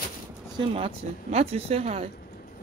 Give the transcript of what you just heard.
See Marty. Marty, say hi.